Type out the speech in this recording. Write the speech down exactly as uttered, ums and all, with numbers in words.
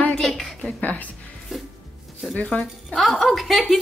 Dik. Kijk maar uit. Zo doe je gewoon. Oh, oké.